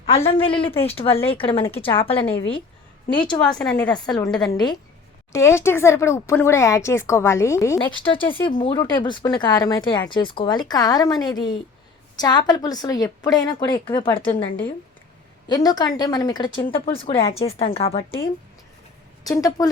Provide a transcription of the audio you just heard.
అల్లం వెల్లుల్లి పేస్ట్ వల్లే ఇక్కడ మనకి చేపలు అనేవి నీచు వాసన అనేది అస్సలు ఉండదండి. టేస్ట్కి సరిపడా ఉప్పును కూడా యాడ్ చేసుకోవాలి. నెక్స్ట్ వచ్చేసి 3 టేబుల్ స్పూన్ల కారం అయితే యాడ్ చేసుకోవాలి. కారం అనేది చేపల పులుసులో ఎప్పుడైనా కూడా ఎక్కువే పడుతుందండి. ఎందుకంటే మనం ఇక్కడ చింతపులుసు కూడా యాడ్ చేస్తాం కాబట్టి చింతపులుసు.